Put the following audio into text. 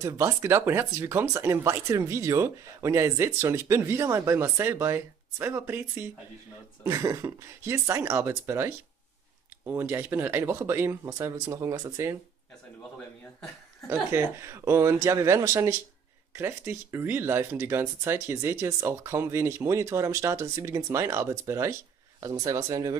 Was geht ab und herzlich willkommen zu einem weiteren Video. Und ja, ihr seht's schon, ich bin wieder mal bei Marcel bei Zwölfer Prezi. Halt die Schnauze. Hier ist sein Arbeitsbereich. Und ja, ich bin halt eine Woche bei ihm. Marcel, willst du noch irgendwas erzählen? Er ist eine Woche bei mir. Okay. Und ja, wir werden wahrscheinlich kräftig real-lifen die ganze Zeit. Hier seht ihr es, auch kaum wenig Monitor am Start. Das ist übrigens mein Arbeitsbereich. Also Marcel, was werden wir